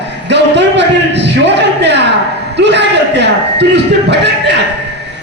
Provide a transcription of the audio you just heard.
गौतमी पाटील शिव करत्या, तू काय करत्या? तू नुसते भटकत्या.